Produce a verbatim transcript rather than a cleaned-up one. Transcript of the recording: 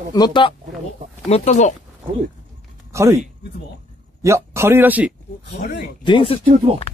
乗った乗ったぞ。軽い。軽い。いや、軽いらしい。軽い。伝説。